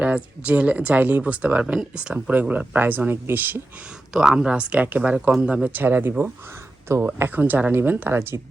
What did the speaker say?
যাইলেই বুঝতে পারবেন ইসলামপুরে এগুলোর প্রাইস অনেক বেশি। তো আমরা আজকে একেবারে কম দামে ছেড়া দিব। তো এখন যারা নেবেন তারা জিতবেন।